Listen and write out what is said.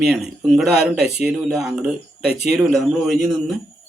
ഇപ്പം ഇങ്ങോട്ട് ആരും ടച്ച് ചെയ്യലുമില്ല, അങ്ങോട്ട് ടച്ച് ചെയ്യലുമില്ല. നമ്മൾ ഒഴിഞ്ഞ് നിന്ന്.